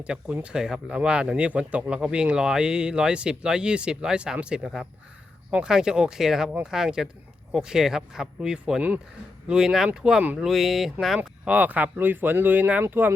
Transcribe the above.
จะคุ้นเคยครับแล้วว่าเดี๋ยวนี้ฝนตกเราก็วิ่ง100 110 120 130นะครับ ค่อนข้างจะโอเคนะครับ ค่อนข้างจะโอเคครับขับลุยฝน ลุยน้ำท่วม ลุยน้ำก็ขับลุยฝนลุยน้ำท่วม